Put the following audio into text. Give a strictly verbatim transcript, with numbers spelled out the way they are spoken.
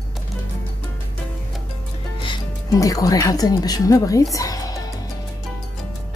نديكوري عاوتاني باش ما بغيت.